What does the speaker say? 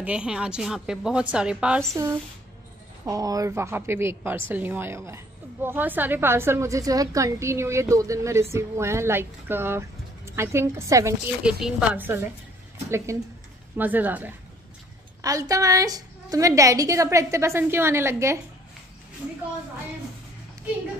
गए हैं आज यहाँ पे बहुत सारे पार्सल और वहाँ पे भी एक पार्सल न्यू आया हुआ है। तो बहुत सारे पार्सल मुझे जो है कंटिन्यू ये 2 दिन में रिसीव हुए हैं, like I think 17-18 parcel है, लेकिन मज़ेदार है। अल्तमाश, तुम्हें डैडी के कपड़े इतने पसंद क्यों आने लग गए? Because I am king.